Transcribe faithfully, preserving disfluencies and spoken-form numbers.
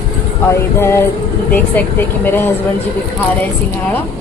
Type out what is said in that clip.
और इधर देख सकते हैं कि मेरे हस्बैंड जी भी खा रहे हैं सिंघाड़ा।